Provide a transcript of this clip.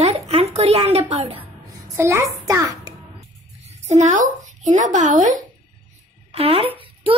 And coriander powder. So let's start. So now in a bowl, add 2